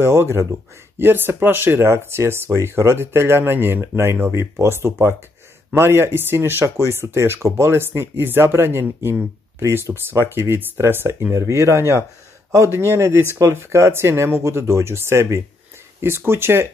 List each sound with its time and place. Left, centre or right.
0.0 s speech: right